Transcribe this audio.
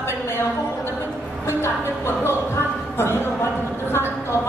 เป็นแมวก็คงจะไม่กัดไม่ปวดพระองค์ท่านเลี้ยงเอาไว้เถอะเจ้าค่ะต่อไป